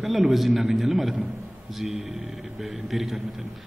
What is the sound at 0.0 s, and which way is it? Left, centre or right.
A man's voice, centre.